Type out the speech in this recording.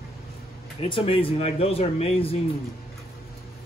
It's amazing. Like, those are amazing.